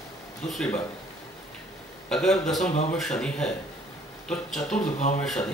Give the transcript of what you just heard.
दूसरी बात, अगर दसम भाव में शनि है तो चतुर्थ भाव में शनि।